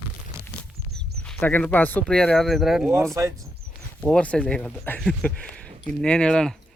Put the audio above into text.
ಸಾಕೇನ್ರಪ್ಪ, ಹಸು ಪ್ರಿಯರು ಯಾರು ಇದ್ರೆ. Size. Over size ಇರೋದು. ಇನ್ನೇನು ಹೇಳೋಣ.